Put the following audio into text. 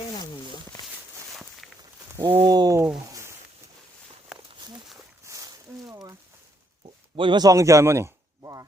โอ้ บ่ได้มาส่องเทื่อบ่นี่ บ่